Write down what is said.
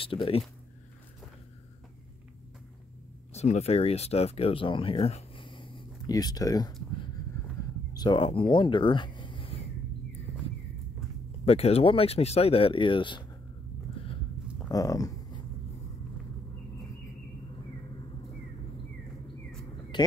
To be. Some nefarious stuff goes on here. Used to. So I wonder, because what makes me say that is,